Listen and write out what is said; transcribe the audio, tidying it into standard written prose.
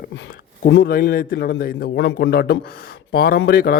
குன்னூர் ரயில் நிலையத்தில் நடந்த இந்த ஓணம் கொண்டாட்டம் பாரம்பரிய.